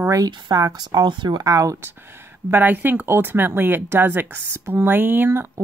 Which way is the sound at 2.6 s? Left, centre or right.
Right.